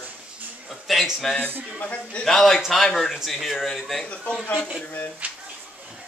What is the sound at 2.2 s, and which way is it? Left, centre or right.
Speech, centre.